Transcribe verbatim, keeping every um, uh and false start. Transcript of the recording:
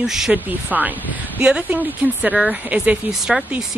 You should be fine. The other thing to consider is if you start these